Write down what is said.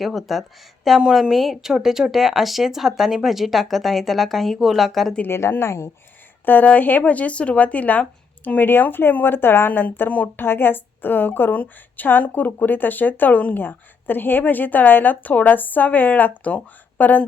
होतात. त्यामुळे मी छोटे छोटे असेच हाताने भजी टाकत आहे, त्याला काही गोल आकार दिलेला नाही. तर हे भजी सुरुवातीला मीडियम फ्लेमवर तळा, नंतर मोठा गॅस करून छान कुरकुरीत असे तळून घ्या. तर हे भजी तळायला थोडासा वेळ लागतो, परंतु.